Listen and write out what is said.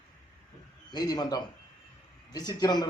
நீதிமன்றம் விசித்திரம்.